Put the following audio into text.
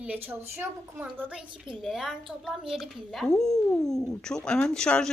Pille çalışıyor. Bu kumanda da 2 pille. Yani toplam 7 pille. Uuu, çok hemen şarj.